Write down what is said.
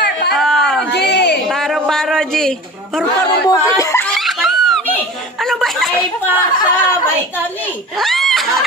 Ah, Paro-paro, G. Paro-paro bukid. Ano ba? Ay, pasabay kami.